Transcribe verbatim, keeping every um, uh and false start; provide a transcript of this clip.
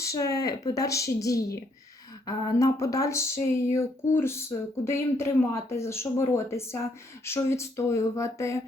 Подальші дії, на подальший курс, куди їм тримати, за що боротися, що відстоювати.